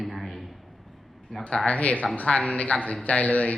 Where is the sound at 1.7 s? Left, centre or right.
Left.